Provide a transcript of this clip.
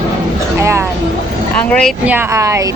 Ayan. Ang rate niya ay